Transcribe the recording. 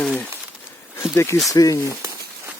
Дикі свині.